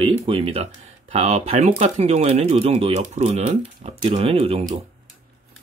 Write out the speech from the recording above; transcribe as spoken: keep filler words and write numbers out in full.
보입니다. 다, 어, 발목 같은 경우에는 요 정도, 옆으로는 앞뒤로는 요 정도.